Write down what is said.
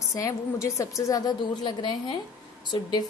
हैं वो मुझे सबसे ज़्यादा दूर लग रहे हैं। सो।